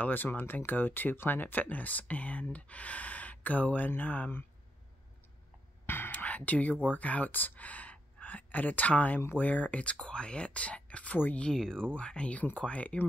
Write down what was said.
A month and go to Planet Fitness and go and do your workouts at a time where it's quiet for you and you can quiet your